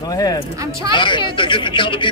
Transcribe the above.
Go ahead. I'm trying to hear. So just to tell the people.